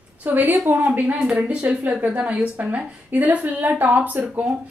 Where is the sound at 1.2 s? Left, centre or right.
Right.